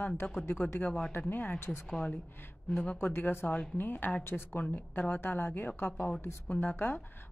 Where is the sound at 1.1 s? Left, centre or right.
Left.